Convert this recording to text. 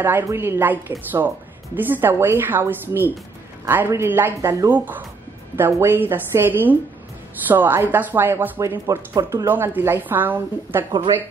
I really like it. So this is the way how it's me. I really like the look, the way, the setting. So that's why I was waiting for too long until I found the correct.